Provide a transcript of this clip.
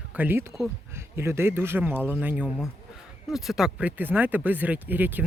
Калітку, і людей дуже мало на ньому. Ну, це так прийти, знаєте, без рятівника.